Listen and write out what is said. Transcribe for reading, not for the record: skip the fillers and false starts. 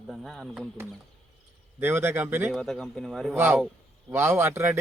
అనుకుంటున్నా. దేవత కంపెనీ. దేవత కంపెనీ వారి వావ్. వావ్ అట్రా.